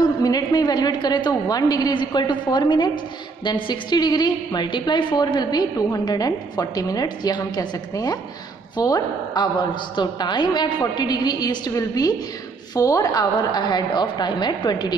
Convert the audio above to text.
Minute में evaluate करें तो 1 degree is equal to 4 minutes, then 60 degree multiply 4 will be 240 minutes, या हम कह सकते हैं 4 आवर्स। तो time at 40 degree east will be 4 hour ahead of time at 20।